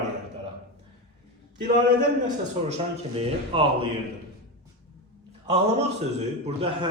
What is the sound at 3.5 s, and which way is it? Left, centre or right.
Speech, centre.